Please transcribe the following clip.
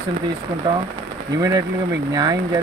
తీసుకుంటాం. ఇమీడియట్లీగా మీకు న్యాయం.